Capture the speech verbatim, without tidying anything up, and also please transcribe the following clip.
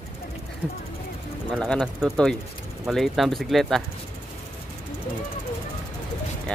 Malaki na si Tutoy. Maliit na ang bisikleta. Hmm.